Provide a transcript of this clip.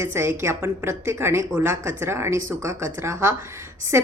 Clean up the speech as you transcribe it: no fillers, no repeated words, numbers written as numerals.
आहे की आपण प्रत्येकाने ओला कचरा आणि सुका कचरा हा.